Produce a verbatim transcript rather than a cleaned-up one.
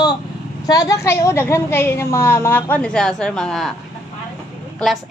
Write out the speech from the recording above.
Sada kayo daghan kayo yung mga mga kuan sa sir, mga class.